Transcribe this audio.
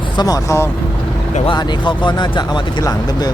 สมอทอง แต่ว่าอันนี้เขาก็น่าจะเอามาติดทีหลังเดิมๆ